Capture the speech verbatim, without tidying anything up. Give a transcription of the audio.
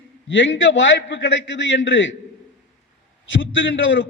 எங்க வாய்ப்பு கிடைக்குது என்று சுத்துகின்ற ஒரு.